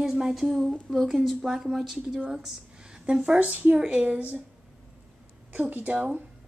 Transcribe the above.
Here's my two Lil'Kinz black and white cheeky dogs. Then first here is Cookie Dough.